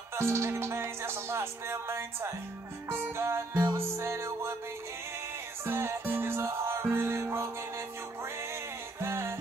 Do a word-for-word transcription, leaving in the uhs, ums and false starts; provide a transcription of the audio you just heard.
Felt so many things, yes, somehow I still maintain. 'Cause God never said it would be easy. Is a heart really broken if you breathe?